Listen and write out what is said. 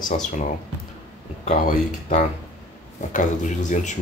Sensacional. Um carro aí que tá na casa dos 200